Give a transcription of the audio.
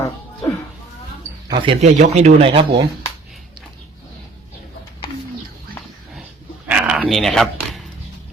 เอาเซียนเตี้ยยกให้ดูหน่อยครับผม นี่นะครับ